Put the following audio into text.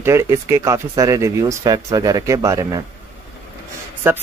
इसके काफ़ी सारे रिव्यूज़, फैक्ट्स वगैरह के बारे में। सबसे